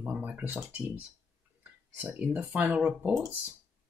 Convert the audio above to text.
My Microsoft Teams. So in the final reports,